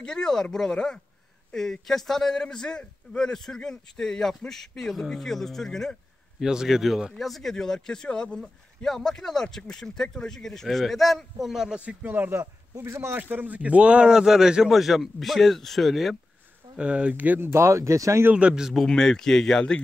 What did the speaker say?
Geliyorlar buralara. Kestanelerimizi böyle sürgün işte yapmış. Bir yıllık, 2 yıllık sürgünü Yazık ediyorlar. Yazık ediyorlar, kesiyorlar. Bunu. Ya makineler çıkmış şimdi, teknoloji gelişmiş. Evet. Neden onlarla silkmiyorlar da bu bizim ağaçlarımızı kesiyorlar? Bu arada Recep Hocam bir şey söyleyeyim. Daha geçen yılda biz bu mevkiye geldik.